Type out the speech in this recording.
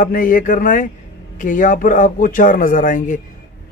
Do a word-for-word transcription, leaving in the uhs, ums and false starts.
आपने ये करना है कि यहाँ पर आपको चार नज़र आएंगे।